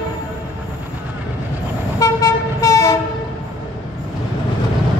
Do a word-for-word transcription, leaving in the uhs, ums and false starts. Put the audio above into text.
(no speech)